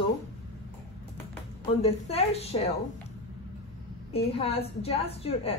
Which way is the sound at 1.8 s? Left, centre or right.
Centre.